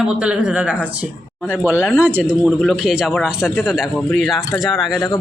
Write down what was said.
বোতলে গেছে, তা দেখাচ্ছি। আমাদের বললাম না যে ডুমুরগুলো খেয়ে যাবো রাস্তাতে, তো দেখো রাস্তা যাওয়ার আগে দেখো।